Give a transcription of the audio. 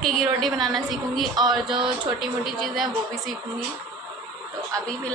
की रोटी बनाना सीखूंगी और जो छोटी मोटी चीज़ें हैं वो भी सीखूंगी। तो अभी।